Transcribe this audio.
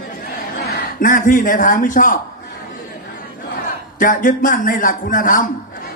หน้าที่ในทางไม่ชอบ จะยึดมั่นในหลักคุณธรรม